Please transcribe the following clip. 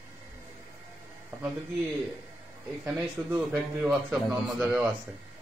আপনাদের কি এখানে শুধু ফ্যাক্টরি ওয়ার্কশপ না অন্য জায়গায়ও আছে?